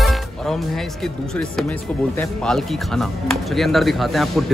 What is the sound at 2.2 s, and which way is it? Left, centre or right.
Speech, centre.